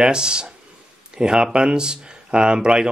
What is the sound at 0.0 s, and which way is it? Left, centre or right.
Speech, right.